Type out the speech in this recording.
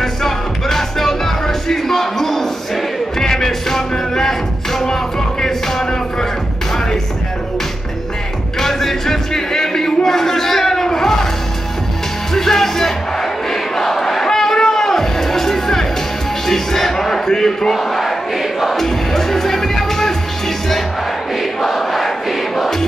But I still love her, she's my Lucy. Damage from the last, so I'm focused on the first. Probably settle with the next, 'cause it just can't be worse. I said I'm hurt. She said, hold on. What she say? She said, her people. What she say, Minneapolis? She said, her people, her people.